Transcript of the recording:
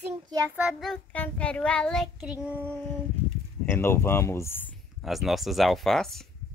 Que a flor do canteiro alecrim. Renovamos as nossas alfaces.